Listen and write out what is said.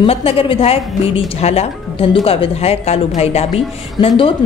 हिम्मतनगर विधायक बीडी झाला, धंधुका विधायक कालूभाई डाबी, नंदोत